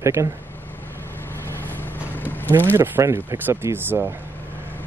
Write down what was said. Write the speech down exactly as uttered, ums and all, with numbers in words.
Picking. You know, I got a friend who picks up these uh,